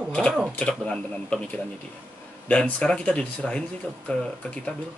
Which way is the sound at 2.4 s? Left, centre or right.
Centre.